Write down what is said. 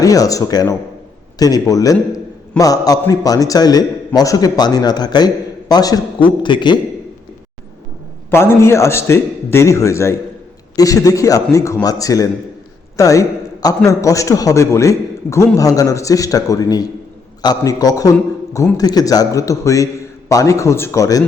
দাঁড়িয়ে আছো কেন? তিনি বললেন, মা, আপনি পানি চাইলে মশকে পানি না থাকায় পাশের কূপ থেকে পানি নিয়ে আসতে দেরি হয়ে যায়। এসে দেখি আপনি ঘুমাচ্ছিলেন, তাই আপনার কষ্ট হবে বলে ঘুম ভাঙানোর চেষ্টা করিনি। আপনি কখন ঘুম থেকে জাগ্রত হয়ে পানি খোঁজ করেন।